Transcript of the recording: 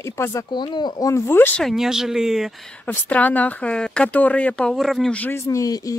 И по закону он выше, нежели в странах, которые по уровню жизни и